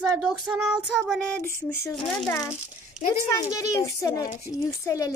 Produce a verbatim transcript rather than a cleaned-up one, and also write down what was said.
doksan altı aboneye düşmüşüz. Neden? Neden Lütfen geri yüksele, arkadaşlar? Yükselelim.